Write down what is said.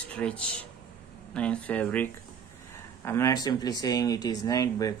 Stretch, nice fabric. I'm not simply saying it is nice, but